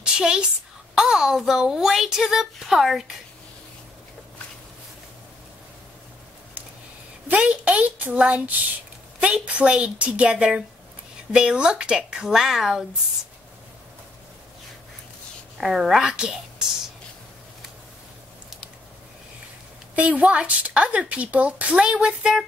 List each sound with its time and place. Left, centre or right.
0.0 s a sound: centre
0.9 s speech: centre
7.2 s a woman's voice: centre
15.5 s speech: centre
20.0 s speech: centre